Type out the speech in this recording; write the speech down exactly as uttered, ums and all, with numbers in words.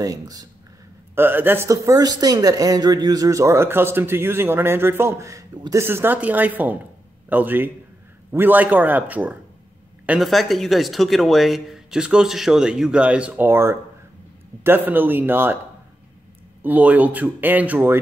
Things. Uh, that's the first thing that Android users are accustomed to using on an Android phone. This is not the iPhone, L G. We like our app drawer. And the fact that you guys took it away just goes to show that you guys are definitely not loyal to Android.